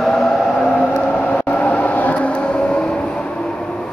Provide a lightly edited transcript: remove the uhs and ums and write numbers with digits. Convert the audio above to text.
(no speech)